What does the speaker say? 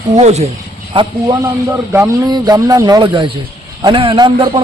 કૂવો છે. આ કૂવાના અંદર ગામના નળ જાય છે અને એના અંદર પણ.